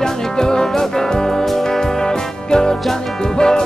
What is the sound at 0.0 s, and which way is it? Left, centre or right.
Music, centre.